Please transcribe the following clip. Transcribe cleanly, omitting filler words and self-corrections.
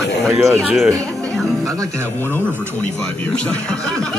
Oh my God, Jay. I'd like to have one owner for 25 years.